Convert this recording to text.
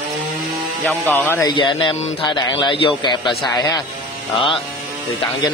Nhông còn thì về anh em thay đạn lại vô kẹp là xài ha. Đó, thì tặng cho.